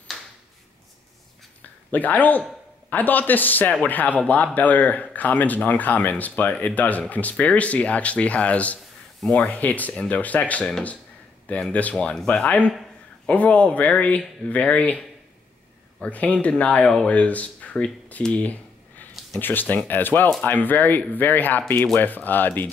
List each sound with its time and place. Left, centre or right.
1.6 s a sound: left
2.9 s speech: left
11.7 s speech: left
16.1 s speech: left
16.8 s speech: centre
17.1 s speech: left
18.3 s a sound: left
19.4 s speech: left